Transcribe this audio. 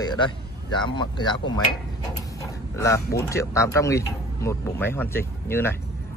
Ở đây giá của máy là 4.800.000 một bộ máy hoàn chỉnh như này.